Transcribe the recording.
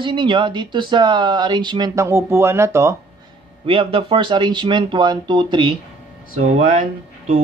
Pansin niyo dito sa arrangement ng upuan na to, we have the first arrangement 1, 2, 3. So 1, 2,